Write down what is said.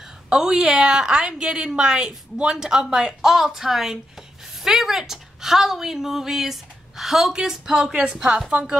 Oh yeah, I'm getting my one of my all-time favorite Halloween movies, Hocus Pocus Pop Funko.